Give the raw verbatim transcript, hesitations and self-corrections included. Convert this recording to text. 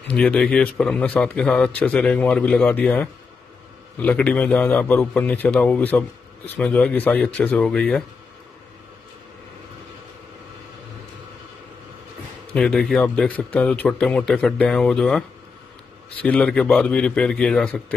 ये देखिए, इस पर हमने साथ के साथ अच्छे से रेगमार भी लगा दिया है। लकड़ी में जहाँ जहाँ पर ऊपर नीचे था वो भी सब इसमें जो है घिसाई अच्छे से हो गई है। ये देखिए, आप देख सकते हैं जो छोटे मोटे खड्डे हैं वो जो है सीलर के बाद भी रिपेयर किए जा सकते हैं।